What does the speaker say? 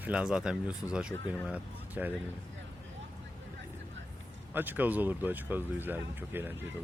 Filan zaten biliyorsunuz daha çok benim hayat hikayelerimi. Açık havuz olurdu. Açık havuzda yüzerdim. Çok eğlenceli olurdu.